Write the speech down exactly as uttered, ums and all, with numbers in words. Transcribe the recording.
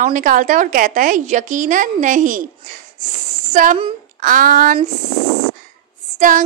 निकालता है और कहता है, यकीनन नहीं। Some ants stung.